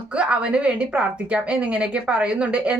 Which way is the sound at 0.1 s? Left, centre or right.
Right.